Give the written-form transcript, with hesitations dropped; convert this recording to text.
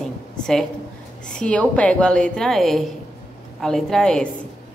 Certo? Se eu pego a letra R, a letra S.